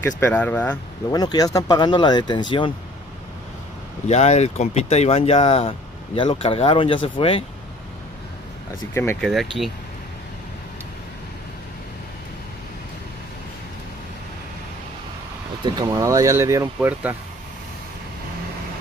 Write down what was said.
Que esperar, ¿verdad? Lo bueno que ya están pagando la detención. Ya el compita Iván ya lo cargaron, ya se fue. Así que me quedé aquí. A este camarada ya le dieron puerta.